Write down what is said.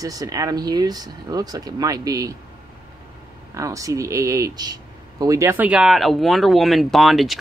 Is this an Adam Hughes? It looks like it might be. I don't see the AH. But we definitely got a Wonder Woman bondage.